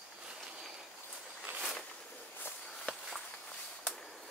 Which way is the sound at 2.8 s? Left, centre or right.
Centre.